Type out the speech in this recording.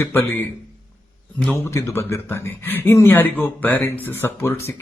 ಅಲ್ಲಿ ನೋವು ತಿಂದು ಬಂದಿರ್ತಾನೆ. ಇನ್ಯಾರಿಗೋ ಪೇರೆಂಟ್ಸ್ ಸಪೋರ್ಟ್ ಸಿಕ್ಕಿ.